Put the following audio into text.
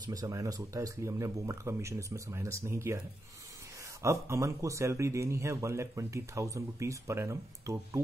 इसमें से माइनस होता है, इसलिए हमने बोमर का कमीशन इसमें से माइनस नहीं किया है। अब अमन को सैलरी देनी है 1,20,000 rupees per annum, तो 2